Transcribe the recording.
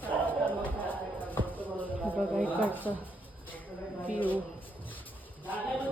हे बघा इकडचा व्ह्यू.